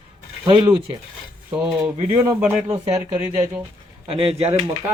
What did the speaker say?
થયેલું છે. તો વિડીયોને બને એટલો શેર કરી દેજો અને જ્યારે મકાન.